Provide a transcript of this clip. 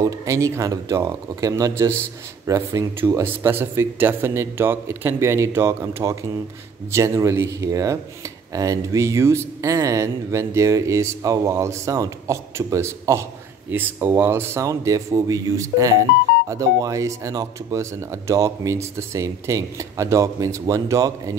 Any kind of dog, okay? I'm not just referring to a specific definite dog. It can be any dog. I'm talking generally here. And we use an when there is a vowel sound. Octopus, oh, is a vowel sound, therefore we use an. Otherwise, an octopus and a dog means the same thing. A dog means one dog.